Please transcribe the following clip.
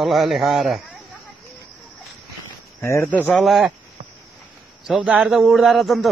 सलाहले खाएर। हेर त सलाह, सोप्दाहरू त उड्दा रहेछ नि त।